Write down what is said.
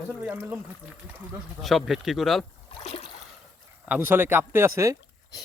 সব ভেটকি কোরাল। আবু সালে কাঁপতে আছে।